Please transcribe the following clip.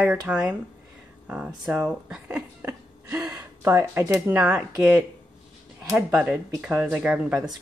Time. But I did not get headbutted because I grabbed him by the